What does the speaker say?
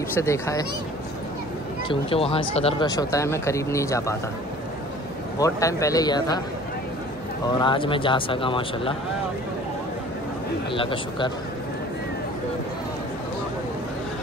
से देखा है, क्योंकि वहाँ इस कदर रश होता है, मैं करीब नहीं जा पाता। बहुत टाइम पहले गया था और आज मैं जा सका माशाल्लाह, अल्लाह का शुक्र।